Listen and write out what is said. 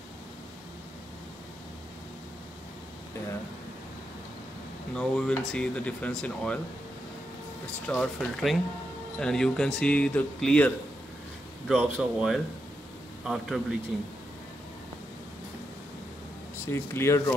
Yeah. Now we will see the difference in oil. Let's start filtering, and you can see the clear drops of oil after bleaching. See clear drops.